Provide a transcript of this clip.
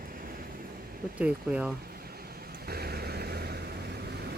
이것도 있고요.